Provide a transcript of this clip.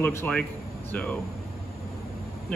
Looks like. So.